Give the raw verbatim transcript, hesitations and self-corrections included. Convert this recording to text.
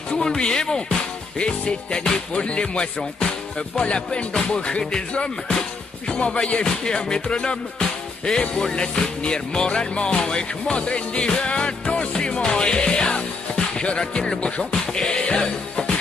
Tout lui est bon. Et cette année pour les moissons, pas la peine d'embaucher des hommes. Je m'en vais y acheter un métronome. Et pour la soutenir moralement, et je m'entraîne déjà intensément. Et je retire le bouchon. Et